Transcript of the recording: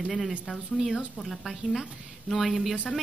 Venden en Estados Unidos por la página, no hay envíos a México.